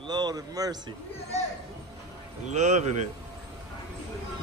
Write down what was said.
Lord have mercy. Loving it.